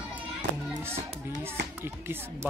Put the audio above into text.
19, 20, 21।